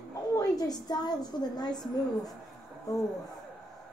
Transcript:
Oh, AJ Styles with a nice move. Oh.